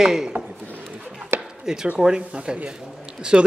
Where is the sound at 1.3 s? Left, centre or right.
Right.